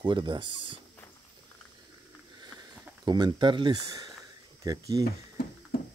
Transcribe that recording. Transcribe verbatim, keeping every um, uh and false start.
Cuerdas. Comentarles que aquí.